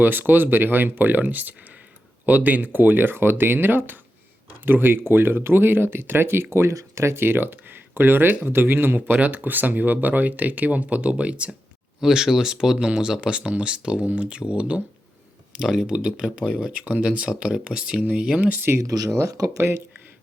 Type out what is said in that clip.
Обов'язково зберігаємо полярність. Один колір — один ряд, другий колір — другий ряд і третій колір — третій ряд. Кольори в довільному порядку самі вибираєте, який вам подобається. Лишилось по одному запасному світловому діоду. Далі буду припаювати конденсатори постійної ємності, їх дуже легко паять.